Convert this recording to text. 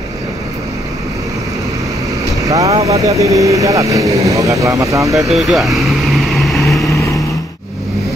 Tetap hati-hati di jalan. Semoga selamat sampai tujuan.